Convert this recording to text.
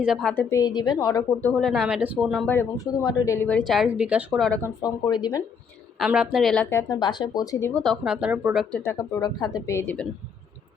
হিজাব হাতে পেয়ে দিবেন। অর্ডার করতে হলে নাম, address, phone number এবং শুধুমাত্র ডেলিভারি চার্জ বিকাশ করে অর্ডার কনফার্ম করে দিবেন। আমরা আপনার এলাকায় আপনার বাসায় পৌঁছে দিব, তখন আপনারা প্রোডাক্টের টাকা প্রোডাক্ট হাতে পেয়ে দিবেন।